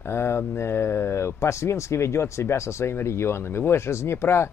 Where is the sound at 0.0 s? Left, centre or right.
Left.